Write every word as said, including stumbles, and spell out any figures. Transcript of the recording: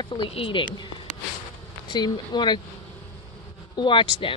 Definitely eating. So you wanna watch them.